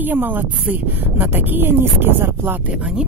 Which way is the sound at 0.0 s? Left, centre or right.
Right.